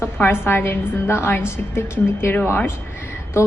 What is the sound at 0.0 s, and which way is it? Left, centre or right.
A woman's voice, left.